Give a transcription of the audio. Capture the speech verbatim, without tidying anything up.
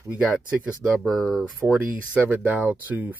We got tickets number forty-seven down to